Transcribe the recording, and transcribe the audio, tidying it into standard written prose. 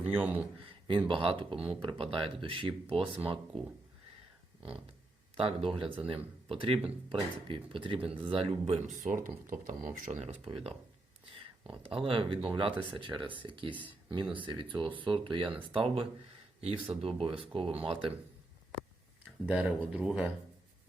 В ньому він багато кому припадає до душі по смаку. От. Так, догляд за ним потрібен, в принципі, потрібен за любим сортом, хто б там вам що не розповідав. От. Але відмовлятися через якісь мінуси від цього сорту я не став би. І в саду обов'язково мати дерево друге.